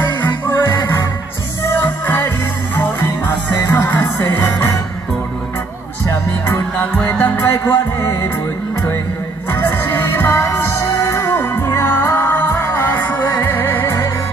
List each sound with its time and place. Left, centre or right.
0.0 s music: left
4.4 s music: left
6.4 s music: left
9.5 s music: left